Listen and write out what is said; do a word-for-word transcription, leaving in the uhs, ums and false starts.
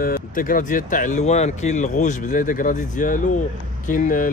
ال dégradé تاع الألوان، كاين ال rouge ب les dégradés ديالو، كاين.